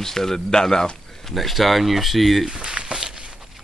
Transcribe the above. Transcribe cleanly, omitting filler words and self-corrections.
Instead of Danau. Next time you see